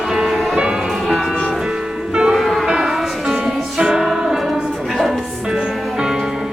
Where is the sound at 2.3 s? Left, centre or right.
Centre.